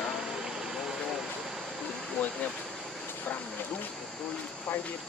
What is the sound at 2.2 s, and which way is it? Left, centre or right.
Vehicle, left.